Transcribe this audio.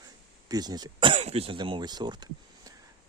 Пізньозимовий сорт.